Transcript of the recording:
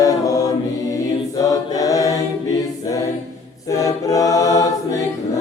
Гомін сотень пісень, це праздник.